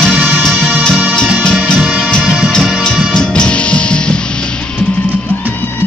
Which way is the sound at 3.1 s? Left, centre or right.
Centre.